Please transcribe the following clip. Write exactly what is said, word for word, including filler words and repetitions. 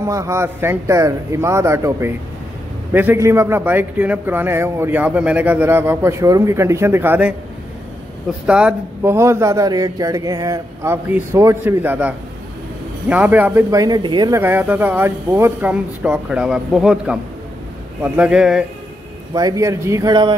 Yamaha centre Imad auto पे। Basically मैं अपना bike tune up करवाने आया हूँ और यहाँ पे मैंने कहा ज़रा आपको शोरूम की कंडीशन दिखा दें। उस्ताद बहुत ज़्यादा रेट चढ़ गए हैं, आपकी सोच से भी ज़्यादा। यहाँ पे आबिद भाई ने ढेर लगाया था, था आज बहुत कम स्टॉक खड़ा हुआ है, बहुत कम, मतलब कि Y B R G खड़ा हुआ है।